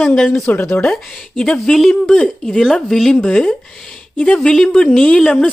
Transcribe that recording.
சொல்கிறதோட இதை விளிம்பு, இதெல்லாம் விளிம்பு, இதை விளிம்பு நீளம்னு.